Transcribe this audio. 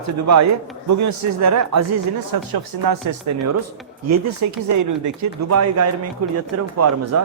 Dubai. Bugün sizlere Azizi'nin satış ofisinden sesleniyoruz. 7-8 Eylül'deki Dubai Gayrimenkul Yatırım Fuarımıza.